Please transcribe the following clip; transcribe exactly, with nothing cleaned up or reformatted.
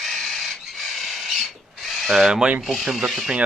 E, moim punktem zaczepienia.